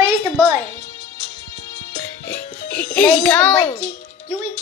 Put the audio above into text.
Where's the button? It's gone. You.